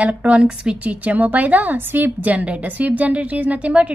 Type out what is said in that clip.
Electronic switch ఇచ్చాము by the sweep generator. Sweep generator is nothing but